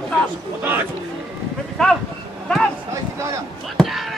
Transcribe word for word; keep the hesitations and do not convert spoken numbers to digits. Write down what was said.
Tam! Tam!